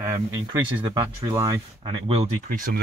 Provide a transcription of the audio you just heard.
It increases the battery life and it will decrease some of